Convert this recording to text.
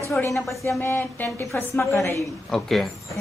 છોડીને પછી અમે 21stમાં કરાવી. ઓકે.